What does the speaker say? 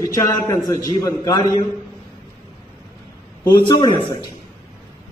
विचार, त्यांचं जीवन कार्य पोहोचवण्यासाठी.